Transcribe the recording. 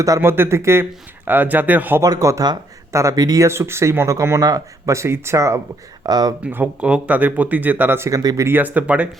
তার মধ্যে থেকে যাদের হবার কথা তারা বেরিয়ে আসুক, সেই মনোকামনা বা সেই ইচ্ছা হোক তাদের প্রতি যে তারা সেখান থেকে বেরিয়ে আসতে পারে।